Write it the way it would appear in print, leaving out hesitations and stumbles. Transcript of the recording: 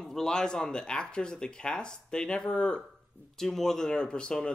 Relies on the actors that they cast. They never do more than their persona.